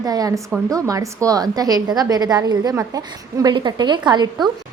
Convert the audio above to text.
ಅನಿಸ್ಕೊಂಡು ಮಾಡಿಸ್ಕೋ ಅಂತ ಹೇಳಿದಾಗ ಬೇರೆ ದಾರಿ ಇಲ್ಲದೆ ಮತ್ತೆ ಬೆಳ್ಳಿ ತಟ್ಟೆಗೆ ಕಾಲಿಟ್ಟು.